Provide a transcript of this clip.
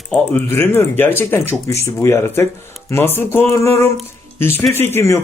Aa, öldüremiyorum. Gerçekten çok güçlü bu yaratık. Nasıl korunurum? Hiçbir fikrim yok.